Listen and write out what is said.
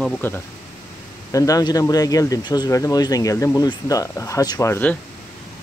Bu kadar. Ben daha önceden buraya geldim, söz verdim, o yüzden geldim. Bunun üstünde haç vardı.